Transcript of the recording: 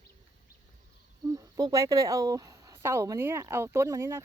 ปลูกไว้ก็เลยเอาเสามานี้นะเอาต้นมานี้นะ